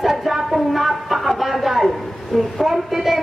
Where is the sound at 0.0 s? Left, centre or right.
Centre.